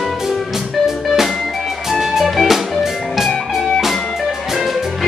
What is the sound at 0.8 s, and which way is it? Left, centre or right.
Music, centre.